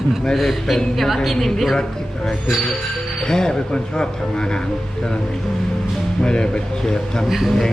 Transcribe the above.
ไม่ได้เป็น กินแต่ว่ากินอย่างเดียว ธุรกิจอะไรคือแค่เป็นคนชอบทำอาหารเท่านั้นเองไม่ได้ไปเชฟทำกินเอง